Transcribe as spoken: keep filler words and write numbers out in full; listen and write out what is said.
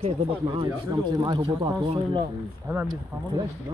ضبط معاي، بس قامت تصير معاي هبوطات واجد. Hemen bir.